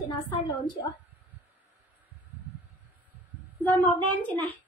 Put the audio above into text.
Chị nào size lớn chị ơi. Rồi màu đen chị này.